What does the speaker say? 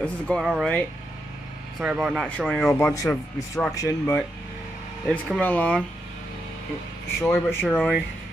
This is going alright. Sorry about not showing you a bunch of destruction, but it's coming along. Slowly but surely.